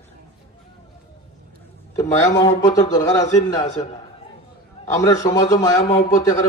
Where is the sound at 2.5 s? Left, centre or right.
Centre.